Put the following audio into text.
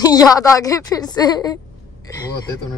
याद आ गए फिर से। वो होते तो।